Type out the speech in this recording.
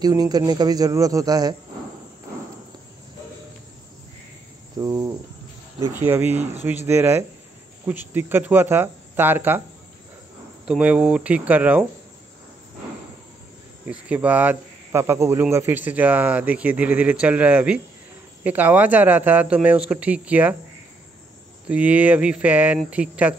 Tuning करने का भी ज़रूरत होता है। तो देखिए अभी स्विच दे रहा है, कुछ दिक्कत हुआ था तार का तो मैं वो ठीक कर रहा हूँ। इसके बाद पापा को बोलूँगा फिर से। देखिए धीरे धीरे चल रहा है। अभी एक आवाज़ आ रहा था तो मैं उसको ठीक किया। तो ये अभी फ़ैन ठीक ठाक।